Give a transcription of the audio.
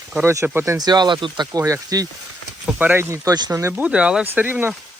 Коротше, потенціалу тут такого, як в тій попередній, точно не буде, але все рівно.